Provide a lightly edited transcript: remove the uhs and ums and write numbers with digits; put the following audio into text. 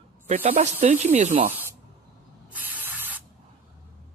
Apertar bastante mesmo, ó.